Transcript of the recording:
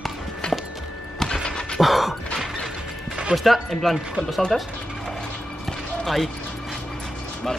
Cuesta, en plan, cuando saltas. Ahí. Vale.